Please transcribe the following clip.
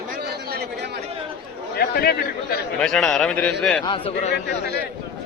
ಮಹೇಶಣ್ಣ, ಆರಾಮಿದ್ರೇನ್ರಿ?